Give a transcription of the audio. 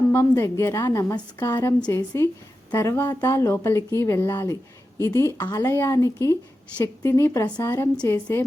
స్తంభం దగ్గర నమస్కారం చేసి తర్వాత లోపలికి వెళ్ళాలి. ఇది ఆలయానికి శక్తిని ప్రసారం చేసే.